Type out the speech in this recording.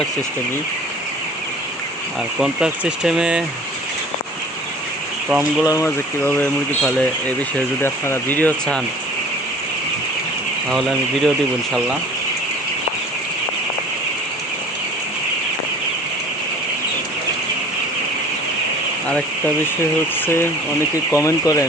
সিস্টেমই। আর contract সিস্টেমে ফার্মগুলোর মাঝে কীভাবে মুরগি পালে এ বিষয়ে যদি আপনারা ভিডিও চান তাহলে আমি ভিডিও দিব ইনশাল্লাহ। আরেকটা বিষয় হচ্ছে অনেকে কমেন্ট করেন।